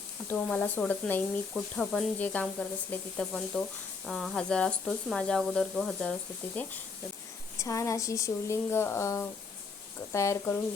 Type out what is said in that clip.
तो मला सोडत नाही. मी कुठं पण जे काम करत असले तिथं पण तो हजर असतोच. माझ्या अगोदर तो हजर असतो तिथे. छान अशी शिवलिंग तयार करून.